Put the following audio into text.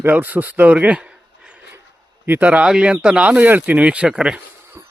ಬೆವರು ಸುರಿಸಿದವ್ರಿಗೆ ಈ ಥರ ಆಗಲಿ ಅಂತ ನಾನು ಹೇಳ್ತೀನಿ ವೀಕ್ಷಕರೇ.